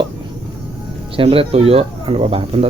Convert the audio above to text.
Siyempre, tuyo. Ano pa ba? Punta.